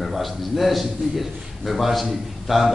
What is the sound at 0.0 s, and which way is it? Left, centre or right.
A man's voice, centre.